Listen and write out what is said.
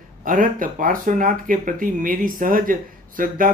अरहत पार्श्वनाथ के प्रति मेरी सहज श्रद्धा।